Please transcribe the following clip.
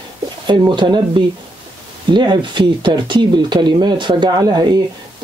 المتنبي لعب في ترتيب الكلمات فجعلها إيه؟